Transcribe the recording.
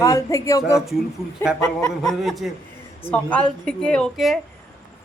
সকাল থেকে ওকে চুল ফুল খ্যাপার মতন হয়ে রয়েছে। সকাল থেকে ওকে।